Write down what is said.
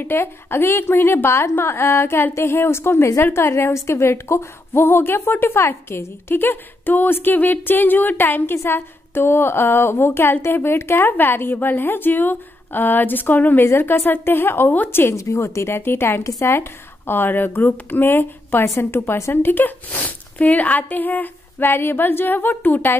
है। अगर एक महीने बाद कहते हैं उसको मेजर कर रहे हैं उसके वेट को, वो हो गया 45 kg, ठीक है। तो उसके वेट चेंज हुए टाइम के साथ, तो वो क्या कहते हैं वेट क्या है, वेरिएबल है जो जिसको हम लोग मेजर कर सकते हैं और वो चेंज भी होती रहती है टाइम के साथ और ग्रुप में, person to person, ठीक है। फिर आते हैं वेरिएबल जो है वो टू टाइप।